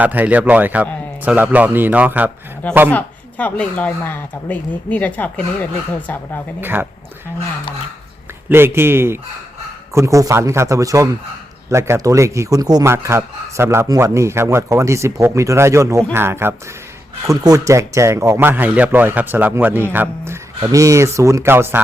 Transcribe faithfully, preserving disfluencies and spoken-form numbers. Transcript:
ตัดให้เรียบร้อยครับ เออ สำหรับรอบนี้เนาะครับ เรา ความ ชอบชอบเลขลอยมากับเลขนี้ นี่เราชอบแค่นี้เลยเลขโทรศัพท์เราแค่นี้ ครับ ข้างหน้ามัน เลขที่คุณครูฝันครับท่านผู้ชม และก็ตัวเลขที่คุณครูมักครับสำหรับงวดนี้ครับงวดของวันที่ สิบหก มิถุนายน หกห้า ครับ คุณครูแจกแจงออกมาให้เรียบร้อยครับสำหรับงวดนี้ครับก็มี ศูนย์ เก้า